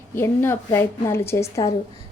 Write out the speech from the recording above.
ఎన్నో ప్రయత్నాలు చేస్తారు.